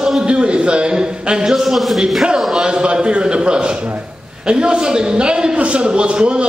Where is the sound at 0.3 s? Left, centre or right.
Right; by 2.0 s centre.